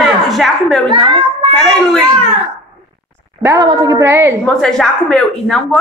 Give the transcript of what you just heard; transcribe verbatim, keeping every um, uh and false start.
Já comeu e não? Peraí, Luigi. Bela, bota aqui pra ele. Você já comeu e não gostou?